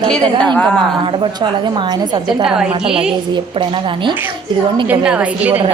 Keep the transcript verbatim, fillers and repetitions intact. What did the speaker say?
కదా, ఇంకా మా ఆడపడుచు అలాగే మా ఆయన సర్దుతారనమాట లగేజ్ ఎప్పుడైనా కానీ. ఇదిగోండి, ఇంకా వేదశ్రీ కూడా.